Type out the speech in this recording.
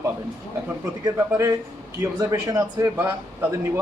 পাবেন। এখন প্রতীকের ব্যাপারে কি অবজারভেশন আছে বা তাদের।